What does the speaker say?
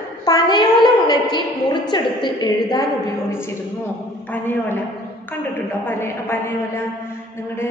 പനയോല ഉണക്കി മുറിച്ചെടുത്ത് എഴുതാൻ ഉപയോഗിച്ചിരുന്നു. പനയോല കണ്ടിട്ടുണ്ടോ? പനയോല നിങ്ങളുടെ